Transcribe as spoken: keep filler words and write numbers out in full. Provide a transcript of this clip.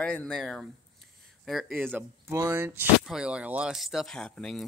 Right in there, there is a bunch, probably like a lot of stuff happening.